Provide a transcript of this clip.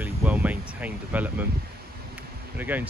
Really well maintained development. I'm going to go.